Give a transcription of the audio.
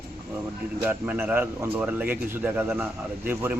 গার্ডম্যানেরা অন্ধকারের লেগে কিছু দেখা যায় না। আর যে পরিমাণ।